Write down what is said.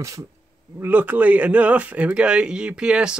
Luckily enough, here we go, UPS.